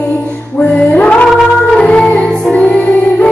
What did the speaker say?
When all is living.